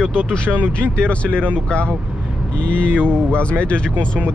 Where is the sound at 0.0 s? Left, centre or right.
Centre.